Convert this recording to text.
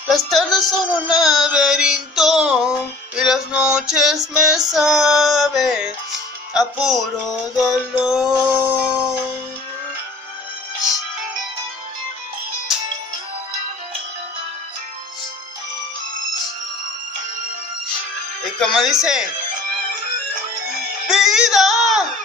Las tardes son un laberinto y las noches me saben a puro dolor. Y como dice, vida.